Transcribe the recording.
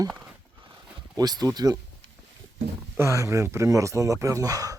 Ось тут він. Ай, блін, примерзло, напевно.